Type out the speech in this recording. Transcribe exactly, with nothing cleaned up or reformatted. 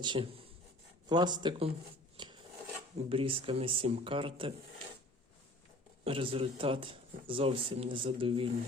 Пластиком, обрізками сім-карти. Результат зовсім незадовільний.